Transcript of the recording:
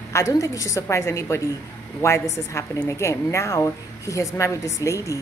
I don't think it should surprise anybody why this is happening again. Now he has married this lady.